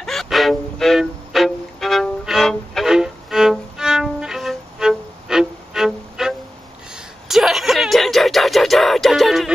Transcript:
(no speech)